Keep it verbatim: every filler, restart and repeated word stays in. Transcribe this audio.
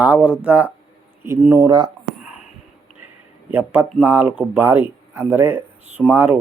ಸಾವಿರದ ಇನ್ನೂರ ಎಪ್ಪತ್ನಾಲ್ಕು ಬಾರಿ, ಅಂದರೆ ಸುಮಾರು.